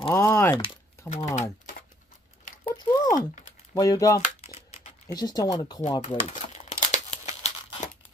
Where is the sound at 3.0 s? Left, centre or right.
Left.